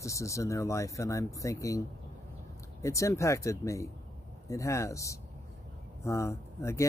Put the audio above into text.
In their life, and I'm thinking it's impacted me. It has. Again,